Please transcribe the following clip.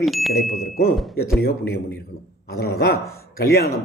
கிடைப்பதற்கும் எத்தனையோ புண்ணியம் பண்ணியிருக்கணும். அதனால தான் கல்யாணம்.